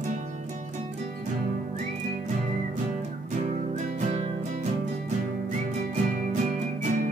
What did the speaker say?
(no speech)